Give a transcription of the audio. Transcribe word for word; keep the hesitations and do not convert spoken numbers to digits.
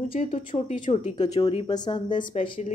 मुझे तो छोटी छोटी कचौरी पसंद है स्पेशली।